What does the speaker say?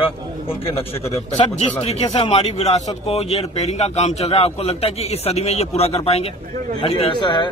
उनके नक्शे कदम पर। सर, जिस तरीके से हमारी विरासत को ये रिपेयरिंग का काम चल रहा है, आपको लगता है कि इस सदी में ये पूरा कर पाएंगे? ऐसा है।